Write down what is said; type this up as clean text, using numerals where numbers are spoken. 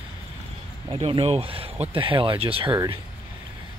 I don't know what the hell I just heard.